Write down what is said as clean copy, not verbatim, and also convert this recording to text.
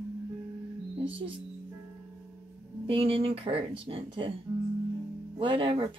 It's just being an encouragement to whatever